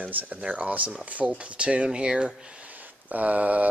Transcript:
And they're awesome. A full platoon here.